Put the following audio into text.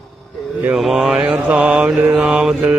ദൈവമായ കർത്താവിന്റെ നാമത്തിൽ.